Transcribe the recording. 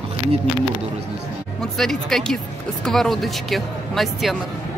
Охренеть, мне морду разнесли. Вот смотрите, какие сковородочки на стенах.